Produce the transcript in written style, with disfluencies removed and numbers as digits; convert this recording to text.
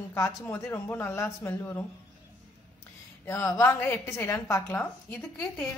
காய்ச்சும் போதே ரொம்ப நல்லா ஸ்மெல் வரும். வாங்க எப்படி செய்யலான்னு பார்க்கலாம். இதுக்கு தேவை.